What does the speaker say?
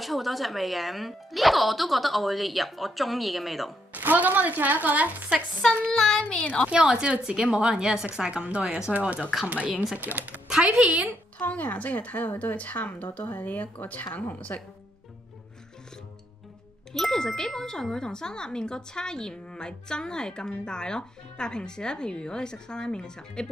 出好多隻味嘅，呢個我都覺得我會列入我中意嘅味道。好，咁我哋最後一個呢，食辛拉麵。因為我知道自己冇可能一日食晒咁多嘢，所以我就琴日已經食咗。睇片，湯嘅顏色其實睇落去都係差唔多，都係呢一個橙紅色。咦，其實基本上佢同辛辣麵個差異唔係真係咁大咯。但係平時咧，譬如如果你食辛拉麵嘅時候，你